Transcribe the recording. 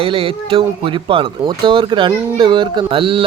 ഏറ്റവും കുരിപ്പാണ്. മൂത്തവർക്ക് രണ്ടുപേർക്ക് നല്ല